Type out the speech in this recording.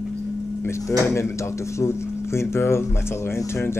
Ms. Birdman, Dr. Flute, Queensborough, my fellow interns,